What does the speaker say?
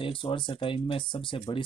168 है। इनमें सबसे बड़ी।